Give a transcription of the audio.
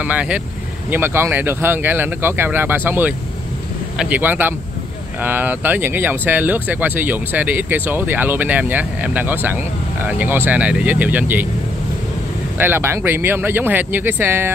Mai hết. Nhưng mà con này được hơn cái là nó có camera 360. Anh chị quan tâm tới những cái dòng xe lướt, xe qua sử dụng, xe đi ít cây số thì alo bên em nhé. Em đang có sẵn những con xe này để giới thiệu cho anh chị. Đây là bản premium, nó giống hệt như cái xe.